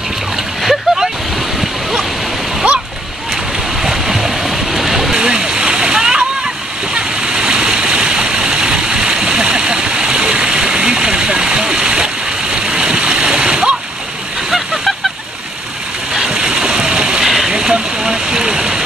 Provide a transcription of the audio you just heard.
Here comes the last.